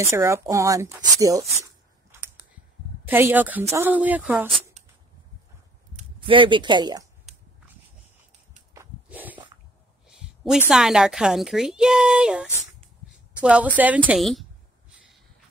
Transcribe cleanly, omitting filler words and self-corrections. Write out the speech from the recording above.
Are up on stilts. Patio comes all the way across. Very big patio. We signed our concrete. Yay, us. 12 or 17.